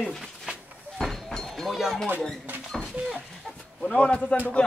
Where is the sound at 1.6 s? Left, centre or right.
Centre.